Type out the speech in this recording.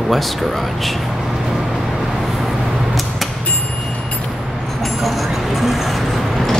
West Garage. Montgomery, maybe?